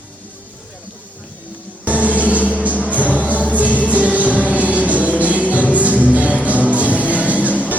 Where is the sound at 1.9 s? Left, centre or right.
Right.